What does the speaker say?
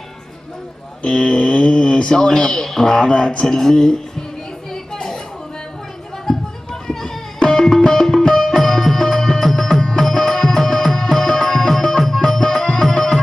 Radha Selvi.